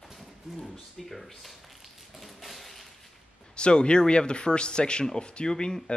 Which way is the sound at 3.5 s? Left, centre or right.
Left.